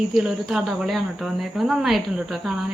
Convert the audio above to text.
രീതിയിലുള്ള ഒരു തടവളയാണ് കേട്ടോ വന്നേക്കണത്. നന്നായിട്ടുണ്ട് കേട്ടോ കാണാൻ.